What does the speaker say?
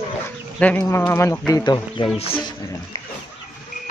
Daming mga manok dito, guys. Ayan.